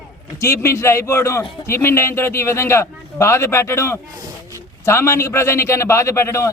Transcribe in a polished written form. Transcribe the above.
Chief minister అయిపోవడం, chief minister అయిన తర్వాత ఈ విధంగా బాధ పెట్టడం, సామాన్య ప్రజానీకాన్ని బాధ పెట్టడం.